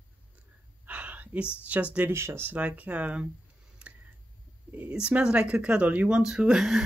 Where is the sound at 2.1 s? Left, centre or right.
Right.